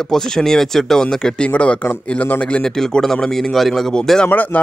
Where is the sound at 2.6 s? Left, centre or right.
Centre.